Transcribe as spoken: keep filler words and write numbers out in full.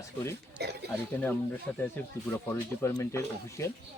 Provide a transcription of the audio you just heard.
করি। আর এখানে আমাদের সাথে আছে ত্রিপুরা ফরেস্ট ডিপার্টমেন্টের অফিসিয়াল।